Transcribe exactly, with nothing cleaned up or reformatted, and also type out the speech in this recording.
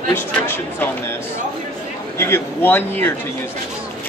Restrictions on this. You get one year to use this.